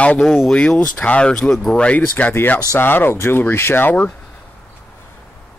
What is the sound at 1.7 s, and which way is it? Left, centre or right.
Speech, left.